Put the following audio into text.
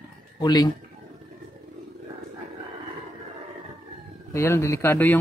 Uling. Kaya lang delikado yung